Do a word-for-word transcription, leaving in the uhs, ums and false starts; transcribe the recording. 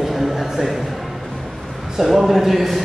And, and safely. So what I'm going to do is